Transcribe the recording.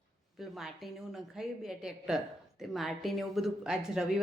પેલું માટીને એવું નખાયું બે ટ્રેક્ટર, તે માટીને એવું બધું આજ રવિવાર.